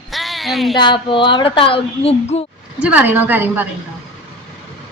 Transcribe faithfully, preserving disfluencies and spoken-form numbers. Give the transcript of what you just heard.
എന്താ അപ്പോ അവിടെ മുഗ്ഗു. ഇജ്ജ് പറയണോ കാര്യം പറയണ്ടോ?